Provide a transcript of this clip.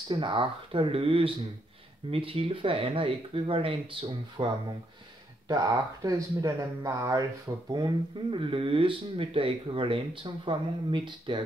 Den Achter lösen mit Hilfe einer Äquivalenzumformung. Der Achter ist mit einem Mal verbunden, lösen mit der Äquivalenzumformung mit der